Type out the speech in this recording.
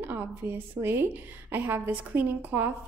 Obviously. I have this cleaning cloth.